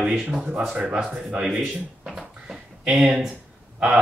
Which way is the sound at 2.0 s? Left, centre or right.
Centre.